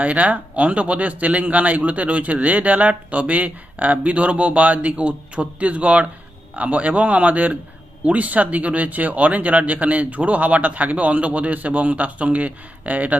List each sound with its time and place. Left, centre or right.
0.0 s speech: right